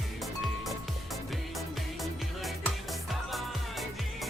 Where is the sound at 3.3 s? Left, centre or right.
Centre.